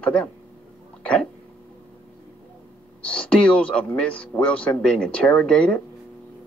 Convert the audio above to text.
For them. Okay? Stills of Miss Wilson being interrogated.